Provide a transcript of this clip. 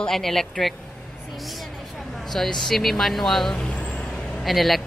And electric. Semi na na siya, ma'am. So it's semi-manual and electric.